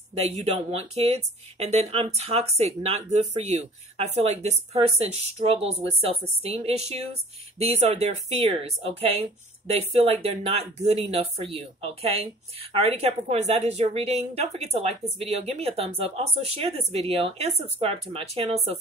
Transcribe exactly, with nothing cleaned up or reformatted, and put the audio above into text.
That you don't want kids. And then I'm toxic, not good for you. I feel like this person struggles with self-esteem issues. These are their fears, okay? They feel like they're not good enough for you, okay? Alrighty, Capricorns, that is your reading. Don't forget to like this video. Give me a thumbs up. Also, share this video and subscribe to my channel so